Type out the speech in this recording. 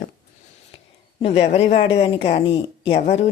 నువ్వెవరి వాడివని కానీ ఎవరు